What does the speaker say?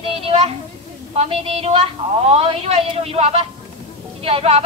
이리 와. 범이도 이리 와. 이리 와, 이리 와봐. 이리 와, 이리 와봐.